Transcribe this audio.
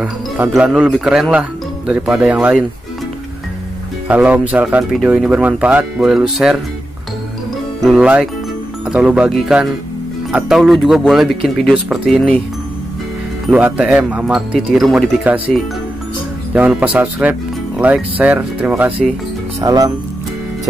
Tampilan lu lebih keren lah daripada yang lain. Kalau misalkan video ini bermanfaat, boleh lu share, lu like, atau lu bagikan, atau lu juga boleh bikin video seperti ini. Lu ATM, amati, tiru, modifikasi. Jangan lupa subscribe, like, share. Terima kasih. Salam.